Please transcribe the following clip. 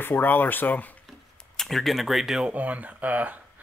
$4, so you're getting a great deal on.